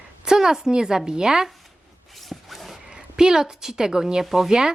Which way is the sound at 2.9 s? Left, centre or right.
Right.